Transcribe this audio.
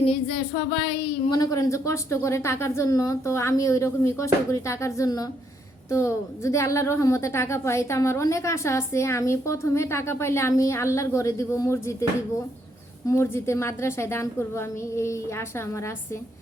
যে সবাই মনে করেন যে কষ্ট করে টাকার জন্য, তো আমি ওই রকমই কষ্ট করি টাকার জন্য। তো যদি আল্লাহর রহমতে টাকা পাই, তো আমার অনেক আশা আছে, আমি প্রথমে টাকা পাইলে আমি আল্লাহর ঘরে দিব, মসজিদে দিব, মসজিদে মাদ্রাসায় দান করব আমি, এই আশা আমার আছে।